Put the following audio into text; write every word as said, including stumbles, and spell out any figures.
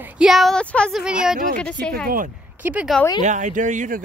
Yeah, well, let's pause the video and we're gonna say hi. Keep it going. Keep it going? Yeah, I dare you to go.